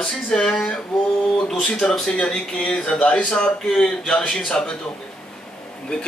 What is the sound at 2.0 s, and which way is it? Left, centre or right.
A man's voice, left.